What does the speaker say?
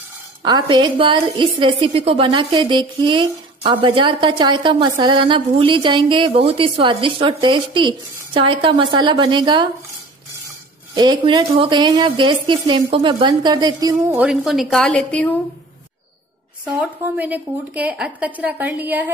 आप एक बार इस रेसिपी को बना के देखिए, आप बाजार का चाय का मसाला लाना भूल ही जाएंगे। बहुत ही स्वादिष्ट और टेस्टी चाय का मसाला बनेगा। 1 मिनट हो गए हैं, अब गैस की फ्लेम को मैं बंद कर देती हूँ और इनको निकाल लेती हूँ। सौंठ को मैंने कूट के अध कचरा कर लिया है।